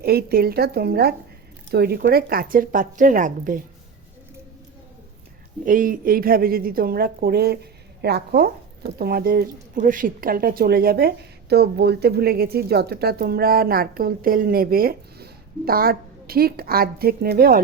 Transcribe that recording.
এই তেলটা তোমরা তৈরি করে কাচের পাত্রে রাখবে। এইভাবে যদি তোমরা করে রাখো তো তোমাদের পুরো শীতকালটা চলে যাবে। তো বলতে ভুলে গেছি, যতটা তোমরা নারকেল তেল নেবে তার ঠিক অর্ধেক নেবে।